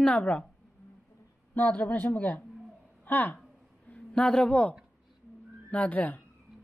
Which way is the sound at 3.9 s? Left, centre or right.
Centre.